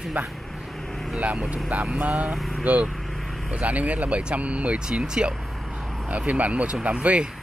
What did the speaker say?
Phiên bản là 1.8G có giá niêm yết là 719 triệu. Phiên bản 1.8V.